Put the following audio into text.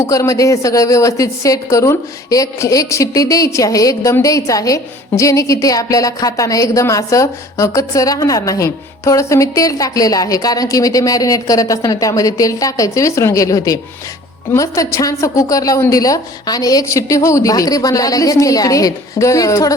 कुकरमध्ये हे सगळं व्यवस्थित सेट करून एक एक शिट्टी द्यायची आहे, एकदम द्यायचं आहे, जेणे की ते आपल्याला खाताना एकदम असं कच्चं राहणार नाही. थोडंसं मी तेल टाकलेलं आहे, कारण की मी ते मॅरिनेट करत असताना त्यामध्ये तेल टाकायचे विसरून गेले होते. मस्त छानसं कुकर लावून दिलं आणि एक शिट्टी होऊ दिली. भाकरी बनवायला लागलीच मी इकडे घेतलेल्या आहेत. पीठ थोडं.